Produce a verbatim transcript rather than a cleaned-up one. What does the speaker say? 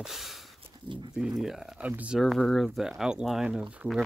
The observer, the outline of whoever.